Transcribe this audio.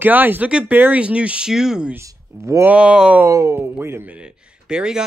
Guys, look at Barry's new shoes. Whoa, wait a minute. Barry got